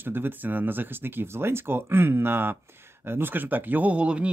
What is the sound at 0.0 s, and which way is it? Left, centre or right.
Speech, right.